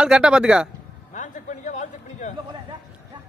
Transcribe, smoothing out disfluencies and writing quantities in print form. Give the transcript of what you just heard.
கரெக்டா பாத்துக்க. Man check பண்ணிக்க, வால் செக் பண்ணிக்க.